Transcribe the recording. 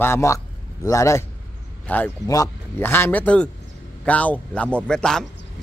Và mọt là đây. Đấy, mọt 2,4 m, cao là 1,8 m.